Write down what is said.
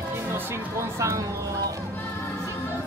近の新婚さんを。